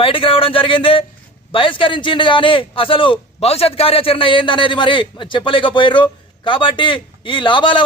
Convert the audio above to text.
బయటికి రావడం జరిగింది. బహిష్కరించిండు కానీ అసలు భవిష్యత్ కార్యాచరణ ఏందనేది మరి చెప్పలేకపోయారు. కాబట్టి ఈ లాభాల